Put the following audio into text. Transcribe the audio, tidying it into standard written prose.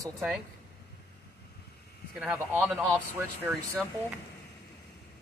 Tank. It's going to have the on and off switch, very simple.